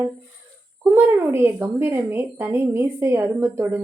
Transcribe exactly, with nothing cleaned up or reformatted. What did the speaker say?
குமரனுடைய கம்பீரமே தனி. மீசை அரும்பத் தொடங்கும்.